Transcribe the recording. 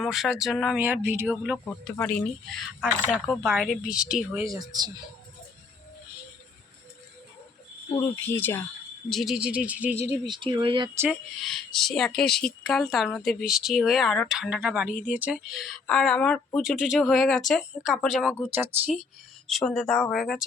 সমস্যার জন্য আমি আর ভিডিওগুলো করতে পারিনি। আর দেখো বাইরে বৃষ্টি হয়ে যাচ্ছে, পুরো ভিজা, ঝিরি ঝিরি ঝিরি ঝিরি বৃষ্টি হয়ে যাচ্ছে। সে একে শীতকাল, তার মধ্যে বৃষ্টি হয়ে আরও ঠান্ডাটা বাড়িয়ে দিয়েছে। আর আমার পুজো টুজো হয়ে গেছে, কাপড় জামা গুছাচ্ছি, সন্ধে দেওয়া হয়ে গেছে।